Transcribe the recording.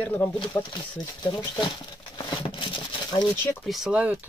Наверное, вам буду подписывать, потому что они чек присылают.